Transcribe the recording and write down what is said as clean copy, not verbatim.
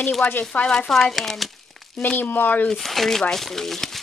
Mini YJ 5x5 and Minimaru 3x3.